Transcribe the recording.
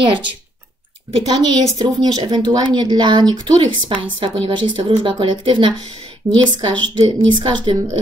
Śmierć. Pytanie jest również ewentualnie dla niektórych z Państwa, ponieważ jest to wróżba kolektywna, nie z każdym.